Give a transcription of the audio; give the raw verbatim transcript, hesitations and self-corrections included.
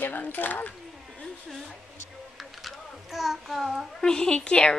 Give them to him? Mm-hmm. Go, go. He can't.